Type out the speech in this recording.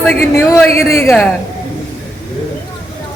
ನೀವು ಹೋಗಿರಿ ಈಗ.